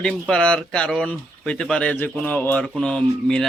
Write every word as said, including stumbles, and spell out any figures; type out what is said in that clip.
ডিম পাড়ার কারণ হইতে পারে যে কোনো ওর কোনো মিনারেল।